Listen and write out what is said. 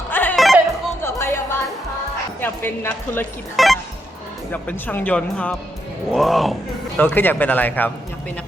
เป็นครูกับพยาบาลค่ะ อยากเป็นนักธุรกิจค่ะ อยากเป็นช่างยนต์ครับ โตขึ้นอยากเป็นอะไรครับ อยากเป็นนัก